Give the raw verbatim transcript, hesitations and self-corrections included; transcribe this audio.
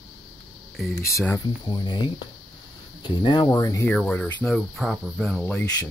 eighty-seven point eight. Okay, now we're in here where there's no proper ventilation.